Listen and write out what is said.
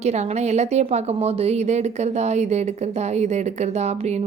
எல்லாத்தையும் பார்க்கும்போது இதை எடுக்கிறதா, இதை எடுக்கிறதா, இதை எடுக்கிறதா அப்படின்னு.